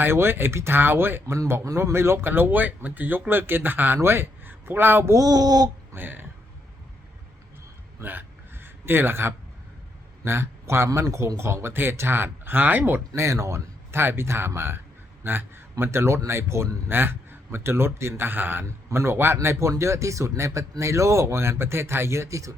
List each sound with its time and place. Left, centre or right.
0.0 s speech: right
5.1 s speech: right
5.9 s a man's voice: right
8.0 s a sound: right
10.2 s a man's voice: right
10.8 s speech: right
13.2 s speech: right
13.9 s a man's voice: right
18.6 s speech: right